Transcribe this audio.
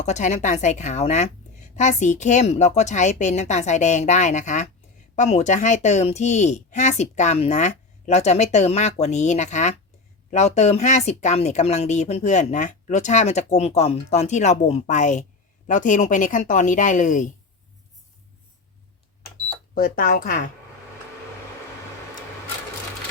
ก็ใช้น้ำตาลทรายขาวนะ ถ้าสีเข้มเราก็ใช้เป็นน้ำตาลทรายแดงได้นะคะป้าหมูจะให้เติมที่ 50 กรัมนะ เราจะไม่เติมมากกว่านี้นะคะ เราเติม 50 กรัมเนี่ยกำลังดีเพื่อนๆนะ รสชาติมันจะกลมกล่อมตอนที่เราบ่มไป เราเทลงไปในขั้นตอนนี้ได้เลย เปิดเตาค่ะ